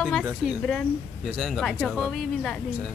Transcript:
Mas Gibran, Ya saya nggak Pak menjawab. Jokowi minta di. Saya